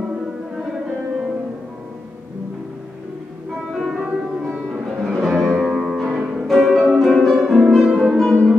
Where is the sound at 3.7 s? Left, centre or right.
Centre.